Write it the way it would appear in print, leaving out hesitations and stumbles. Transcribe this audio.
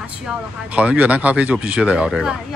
需要的话，好像越南咖啡就必须得要这个。